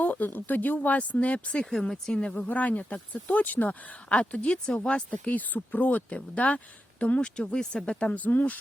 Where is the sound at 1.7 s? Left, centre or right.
Centre.